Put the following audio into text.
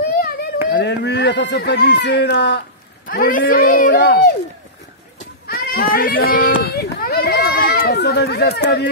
Allez Louis, attention de pas glisser là. Léo là. Qui fait bien. Attention dans les escaliers.